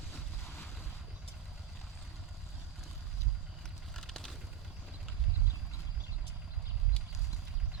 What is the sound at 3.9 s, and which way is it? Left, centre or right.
Vehicle, centre.